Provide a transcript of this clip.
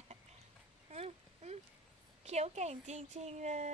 เคี้ยวเก่งจริงๆเล